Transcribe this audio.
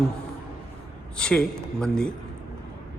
છે મંદિર.